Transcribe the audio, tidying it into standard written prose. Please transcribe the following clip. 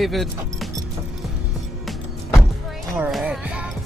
David. All right.